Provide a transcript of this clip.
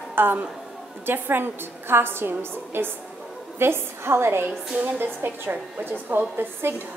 Different costumes is this holiday seen in this picture, which is called the Sigd